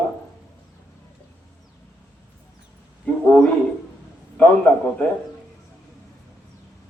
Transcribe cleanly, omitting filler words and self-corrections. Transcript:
ही ओवी गाऊन दाखवते.